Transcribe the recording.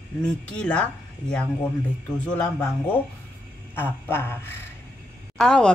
Mikila ya ngombe tozolamba yango à part. Awa.